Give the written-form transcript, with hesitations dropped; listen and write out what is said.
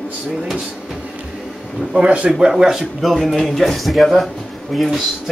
See these? When we're actually building the injectors together, we use